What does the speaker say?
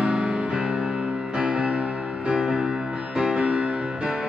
(no speech)